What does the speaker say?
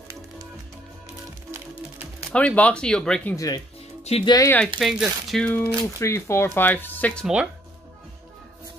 How many boxes are you breaking today? Today, I think there's 2, 3, 4, 5, 6 more.